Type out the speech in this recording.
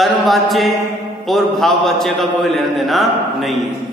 कर्मवाच्य और भाववाच्य का कोई लेना देना नहीं है।